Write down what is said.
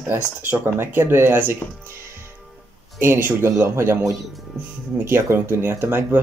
Ezt sokan megkérdőjelezik. Én is úgy gondolom, hogy amúgy mi ki akarunk tűnni a tömegből.